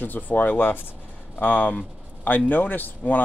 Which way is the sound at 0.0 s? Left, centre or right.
Left.